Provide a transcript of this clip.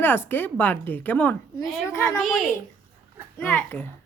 আজকে বার্থডে, কেমন? মিশু খালামণি। ওকে।